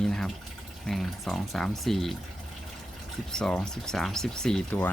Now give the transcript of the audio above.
นี้นะครับ 1 2 3 4 12 13 14 ตัว